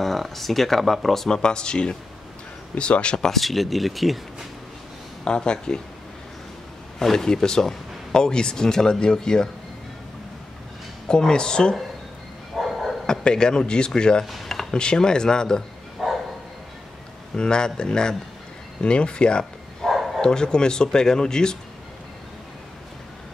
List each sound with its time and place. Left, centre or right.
0.0 s speech: centre
1.3 s speech: left
3.3 s speech: centre
5.2 s speech: left
7.0 s speech: centre
11.1 s speech: centre
12.5 s bow-wow: centre
13.0 s speech: centre
14.2 s a sound: centre
14.7 s speech: centre
16.0 s dog: centre
17.4 s speech: centre
19.8 s bow-wow: centre
20.2 s speech: centre